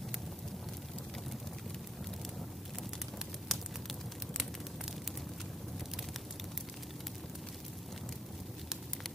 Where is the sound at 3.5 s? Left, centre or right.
Centre.